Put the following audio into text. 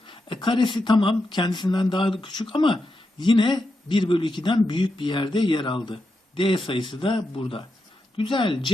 Karesi tamam kendisinden daha küçük ama yine 1 bölü 2'den büyük bir yerde yer aldı. D sayısı da burada. Güzel.